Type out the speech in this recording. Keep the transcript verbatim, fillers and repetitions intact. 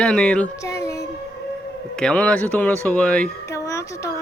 Channel. Channel. কেমন আছো তোমরা সবাই? কেমন আছো তোমরা?